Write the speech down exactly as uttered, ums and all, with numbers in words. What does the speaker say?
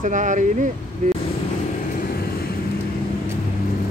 Hari ini di.